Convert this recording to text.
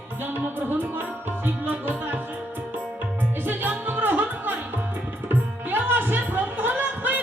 জন্মগ্রহণ করে, শিবলোক হতে আসে, এসে জন্মগ্রহণ করে। কেউ আসে ব্রহ্মলোক।